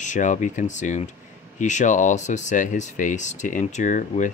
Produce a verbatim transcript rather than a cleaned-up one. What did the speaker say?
Shall be consumed. He shall also set his face to enter with.